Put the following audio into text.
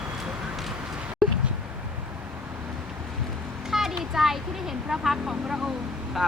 ข้าดีใจที่ได้เห็นพระพักตร์ของพระองค์ ข้า